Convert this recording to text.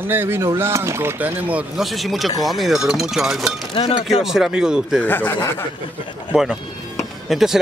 Vino blanco, tenemos, no sé si mucha comida, pero mucho alcohol. No, Yo me quiero hacer amigo de ustedes, loco. Bueno, entonces.